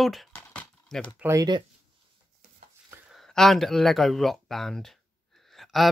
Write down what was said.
Never played it. And Lego Rock Band.